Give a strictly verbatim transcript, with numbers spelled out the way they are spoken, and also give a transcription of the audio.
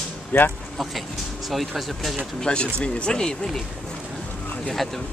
Yeah. Okay. So it was a pleasure to meet you. Pleasure To meet you, sir. Really, really. You had the.